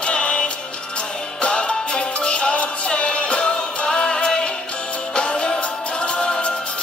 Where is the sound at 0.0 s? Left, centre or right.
Left.